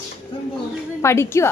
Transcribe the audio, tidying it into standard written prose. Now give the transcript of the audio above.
പഠിക്കുക.